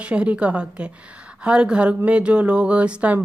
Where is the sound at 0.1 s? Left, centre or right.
Centre.